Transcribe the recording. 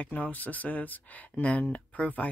Diagnoses, and then proof I